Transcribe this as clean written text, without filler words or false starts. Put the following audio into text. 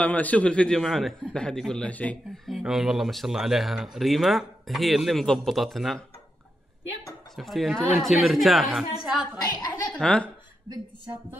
ما شوف الفيديو معنا، لا حد يقول لها شيء. عموما والله ما شاء الله عليها ريما، هي اللي مضبطتنا. شفتي انت وانت مرتاحة. شاطرة. ها؟ بنت شاطرة.